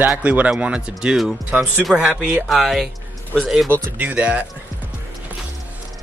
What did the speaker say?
Exactly what I wanted to do. So I'm super happy I was able to do that.